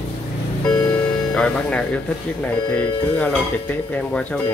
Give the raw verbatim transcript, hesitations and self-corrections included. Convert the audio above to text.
Rồi bác nào yêu thích chiếc này thì cứ alo trực tiếp em qua số điện.